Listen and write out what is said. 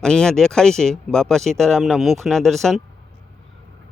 અહીંયા દેખાય છે બાપા સીતારામના મુખના દર્શન.